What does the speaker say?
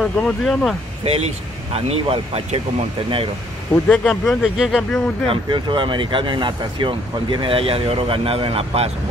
¿Cómo se llama? Félix Aníbal Pacheco Montenegro. ¿Usted es campeón de qué campeón usted? Campeón sudamericano en natación, con 10 medallas de oro ganado en La Paz,